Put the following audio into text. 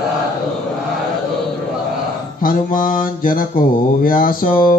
Hanuman Genco వ్యాసో.